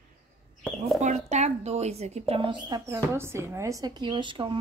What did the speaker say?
Vou cortar dois aqui pra mostrar pra vocês. Mas esse aqui eu acho que é o